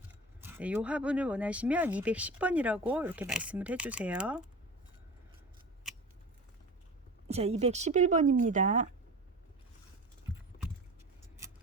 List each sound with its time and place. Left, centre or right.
0.1 s speech: centre
5.8 s scissors: centre
7.3 s speech: centre